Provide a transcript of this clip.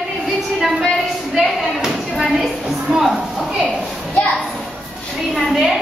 Me which number is great and which one is small. Okay. Yes. 300.